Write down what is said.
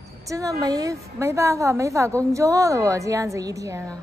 真的没办法，没法工作了，我这样子一天啊。